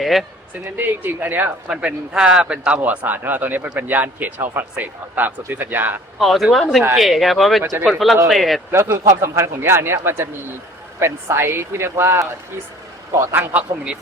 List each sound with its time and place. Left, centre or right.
0.0 s speech: centre
0.8 s speech: right
1.7 s speech: centre
6.1 s speech: centre
8.9 s speech: right
13.3 s speech: centre